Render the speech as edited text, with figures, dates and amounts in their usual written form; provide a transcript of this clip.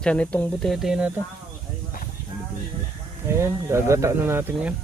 Siyan itong butete na to. Ayan, gagata na natin yan.